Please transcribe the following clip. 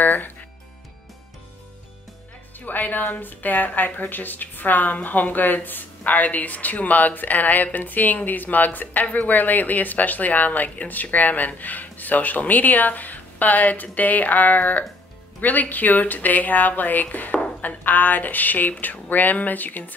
The next two items that I purchased from HomeGoods are these two mugs, and I have been seeing these mugs everywhere lately, especially on like Instagram and social media, but they are really cute. They have like an odd shaped rim, as you can